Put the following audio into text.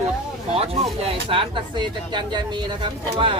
ขอโชคใหญ่สารตะเซจักจันยายมีนะครับ เพราะว่า